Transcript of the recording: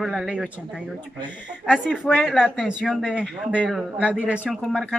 La ley 88. Así fue la atención de la dirección comarcal.